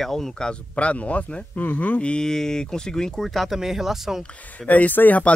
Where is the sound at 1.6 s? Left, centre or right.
Left.